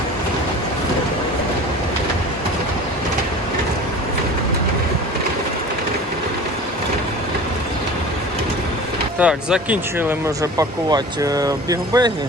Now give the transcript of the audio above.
Так, закінчили ми вже пакувати бігбеги.